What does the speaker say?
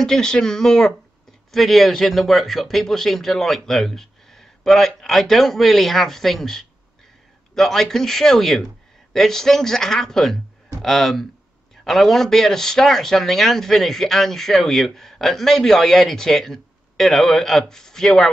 Do some more videos in the workshop. People seem to like those. But I don't really have things that I can show you. There's things that happen. And I want to be able to start something and finish it and show you. And maybe I edit it, you know, a few hours.